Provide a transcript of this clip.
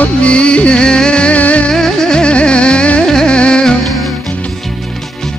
Mie.